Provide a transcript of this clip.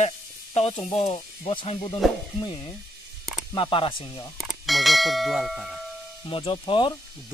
Taoh chung bo signboard no nuh mi ma para sing yo? Mojophor Dualpara. Mojophor.